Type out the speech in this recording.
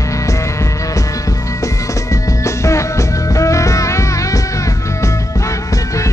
(no speech)